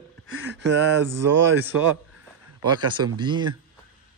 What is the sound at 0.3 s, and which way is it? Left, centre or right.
Speech, right.